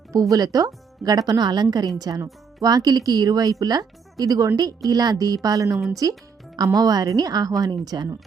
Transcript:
పువ్వులతో గడపను అలంకరించాను. వాకిలికి ఇరువైపులా ఇదిగోండి ఇలా దీపాలను ఉంచి అమ్మవారిని ఆహ్వానించాను.